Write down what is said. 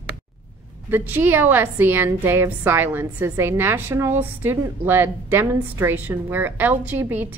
The GLSEN Day of Silence is a national student-led demonstration where LGBT